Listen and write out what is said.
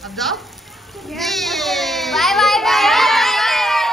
अब जाओ। Bye bye bye.